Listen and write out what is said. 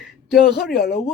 เจอข้าวเหนียวแล้ว